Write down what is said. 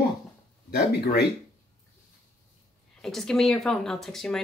That'd be great. Hey, just give me your phone. I'll text you my